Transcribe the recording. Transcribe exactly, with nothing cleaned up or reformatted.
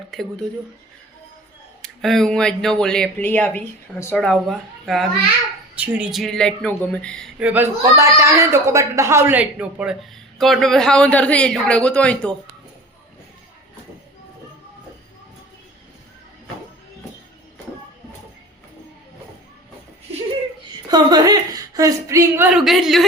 થઈ ગયું તો જો. હવે હું આજ નવો લેપ લઈ આવી અને સડાવવા. આવી ઝીણી ઝીણી લાઈટ ન ગમે. એ પાછું કબાટ આવે ને તો કબાટમાં હાવ લાઈટ ન પડે. કબાટમાં હાવ અંધાર થઈ જાય, લુગડા ગોતો હોય તો. અમારે સ્પ્રિંગ વાળું કેટલું.